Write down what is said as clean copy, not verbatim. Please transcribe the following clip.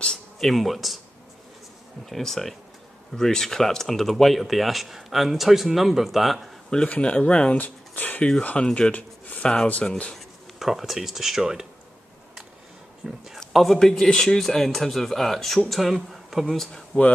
Inwards. Okay, so roofs collapsed under the weight of the ash, and the total number of that, we're looking at around 200,000 properties destroyed. Other big issues in terms of short-term problems were